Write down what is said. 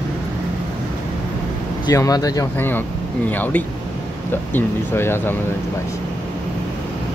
基隆八在基隆三苗栗的印绿色一下三分900。